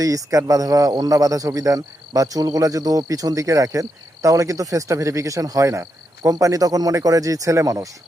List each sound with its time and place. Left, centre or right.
0.0 s speech: right